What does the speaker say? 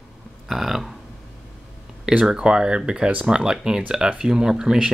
is required because SmartLock needs a few more permissions.